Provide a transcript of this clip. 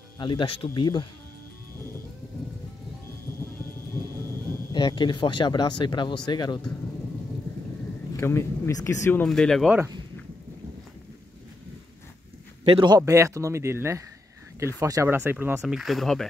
Ali das Tubiba. É aquele forte abraço aí pra você, garoto. Que eu me esqueci o nome dele agora. Pedro Roberto, o nome dele, né? Aquele forte abraço aí pro nosso amigo Pedro Roberto.